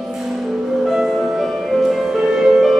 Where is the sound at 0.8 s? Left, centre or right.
Centre.